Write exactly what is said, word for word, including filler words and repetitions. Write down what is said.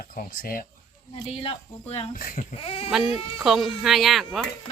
ของแซ่บ มาดีแล้วบ่เปลือง มันคงหายากบ่